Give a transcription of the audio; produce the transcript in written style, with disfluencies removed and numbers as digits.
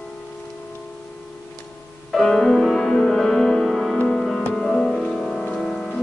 (no speech)